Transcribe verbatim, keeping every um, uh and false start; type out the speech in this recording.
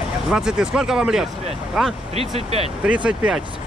двадцать три. Сколько вам лет? тридцать пять. А? тридцать пять. тридцать пять.